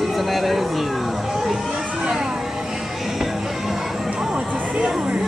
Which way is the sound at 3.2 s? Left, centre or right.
Centre.